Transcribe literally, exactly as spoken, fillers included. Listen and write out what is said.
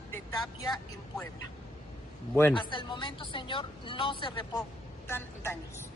De Tapia en Puebla. Bueno. Hasta el momento, señor, no se reportan daños.